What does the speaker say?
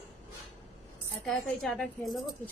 একা একাই চাটা খেয়ে নেবো। কিছু।